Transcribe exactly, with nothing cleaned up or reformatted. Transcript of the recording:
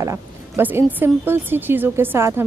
बस in simple सी चीज़ों के साथ हम।